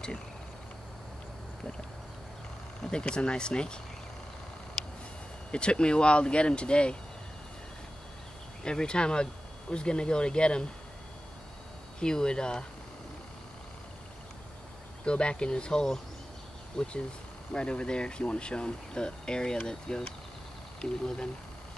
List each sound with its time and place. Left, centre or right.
2.8 s speech: left
5.5 s speech: left
8.6 s speech: left
12.0 s speech: centre
15.0 s speech: left